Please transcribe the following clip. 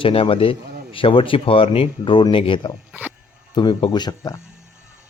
चण्यामध्ये शेवटची फवारणी ड्रोनने घेत आहोत, तुम्ही बघू शकता.